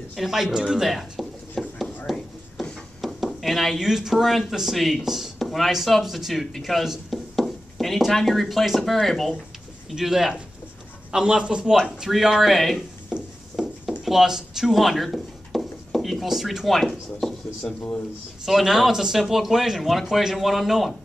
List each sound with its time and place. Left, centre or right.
0.1 s speech: centre
1.6 s a sound: centre
3.0 s speech: centre
9.8 s speech: centre
12.1 s speech: centre
13.6 s a sound: centre
14.0 s speech: centre
18.4 s speech: centre